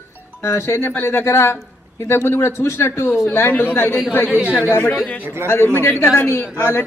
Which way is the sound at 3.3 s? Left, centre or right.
Left.